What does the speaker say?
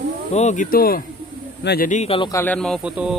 Oh gitu. Nah, jadi kalau kalian mau foto